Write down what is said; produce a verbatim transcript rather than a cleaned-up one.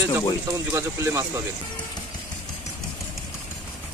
যখন তখন যোগাযোগ করলে মাছ পাবে।